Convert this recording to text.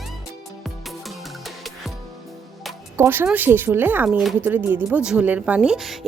কষানো শেষ হলে আমি এর ভিতরে দিয়ে দিব ঝোলের পানি।